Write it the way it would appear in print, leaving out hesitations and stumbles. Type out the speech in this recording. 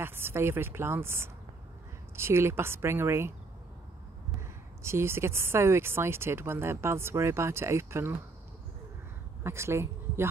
Beth's favourite plants, Tulipa sprengeri. She used to get so excited when the buds were about to open. Actually, you